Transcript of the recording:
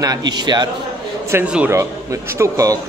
I świat, cenzuro, sztuko.